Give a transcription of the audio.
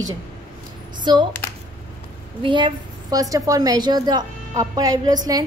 So we have first of all measured the upper alveolus length.